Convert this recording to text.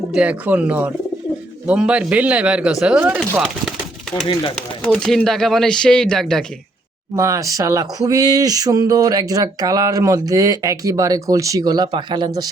দেখো নর, বোম্বাইয়ের বেল নাই ভাইয়ের কাছে। আরে বাপ, কঠিন ডাক ভাই। কঠিন ডাকা মানে সেই ডাক ডাকে। মাশাআল্লাহ, খুবই সুন্দর একজোড়া কালার মধ্যে একেবারে কলসি গলা, পাখা ল্যাঞ্জা।